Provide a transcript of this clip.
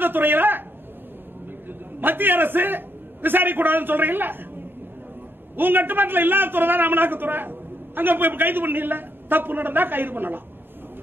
துறையில மத்திய அரசு விசாரிக்க கூடாதுன்னு சொல்றீங்கல்ல, உங்க கட்டுப்பாட்டுல இல்லாத துறை தான் அமலாக்கத்துறை. அங்க போய் கைது பண்ண, தப்பு நடந்தா கைது பண்ணலாம்.